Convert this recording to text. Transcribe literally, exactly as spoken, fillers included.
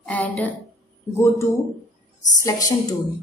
and go to selection tool.